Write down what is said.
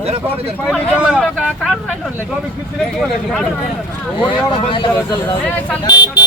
पाहिली का? काढून राहिलो ना लगेच. टॉपिक किती नाही तुम्हाला? काढून राहिलो ना. रोड एवढा बंद केला. ए, चाल.